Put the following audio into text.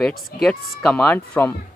Gets command from